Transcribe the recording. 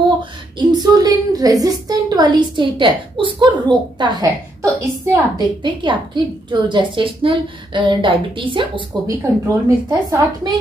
Insulin resistant वाली state है उसको रोकता है। तो इससे आप देखते हैं कि आपकी जो जेस्टेशनल डायबिटीज है उसको भी कंट्रोल मिलता है। साथ में।